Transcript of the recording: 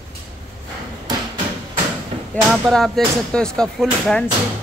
यहाँ पर आप देख सकते हो इसका फुल फैंसी।